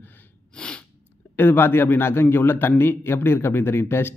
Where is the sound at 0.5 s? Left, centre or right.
Centre.